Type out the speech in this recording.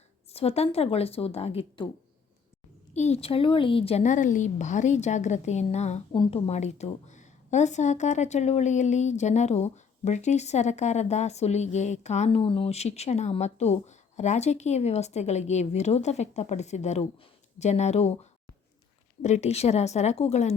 ಸ್ವತಂತ್ರಗೊಳಿಸುವುದಾಗಿತ್ತು. ಈ ಚಳುವಳಿ ಜನರಲ್ಲಿ ಭಾರೀ ಜಾಗೃತಿಯನ್ನು ಉಂಟು ಮಾಡಿತು. ಅಸಹಕಾರ ಚಳುವಳಿಯಲ್ಲಿ ಜನರು ಬ್ರಿಟಿಷ್ ಸರ್ಕಾರದ ಸುಲಿಗೆ, ಕಾನೂನು, ಶಿಕ್ಷಣ ಮತ್ತು ರಾಜಕೀಯ ವ್ಯವಸ್ಥೆಗಳಿಗೆ ವಿರೋಧ ವ್ಯಕ್ತಪಡಿಸಿದರು. ಜನರು ಬ್ರಿಟಿಷರ ಸರಕುಗಳನ್ನು.